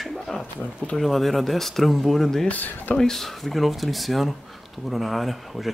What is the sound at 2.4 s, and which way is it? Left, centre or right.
Speech, left.